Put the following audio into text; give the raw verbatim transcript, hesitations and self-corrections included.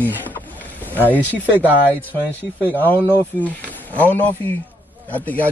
Nah, yeah, she fake, alright, twin. She fake. I don't know if you, I don't know if you, I think y'all.